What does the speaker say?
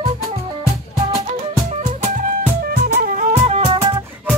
(no speech)